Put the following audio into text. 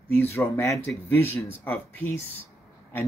These romantic visions of peace and